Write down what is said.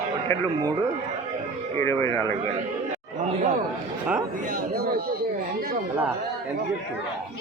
పొట్టేళ్ళు 3 24,000. అలా ఎంత చెప్తుంది?